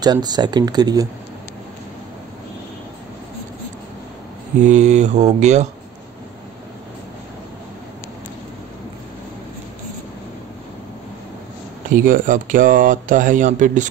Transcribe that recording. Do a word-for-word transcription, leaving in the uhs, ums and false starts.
चंद second के लिए। ये हो गया, ठीक है। अब क्या आता है यहाँ पे?